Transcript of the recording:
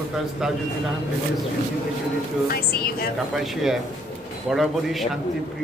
তাজউদ্দিন আহমেদের স্মৃতি বিজড়িত কাপাসিয়া বরাবরই শান্তিপ্রিয়।